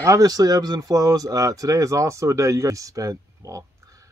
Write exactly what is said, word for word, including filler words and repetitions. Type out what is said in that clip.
Obviously, ebbs and flows. Uh, today is also a day you guys spent, well,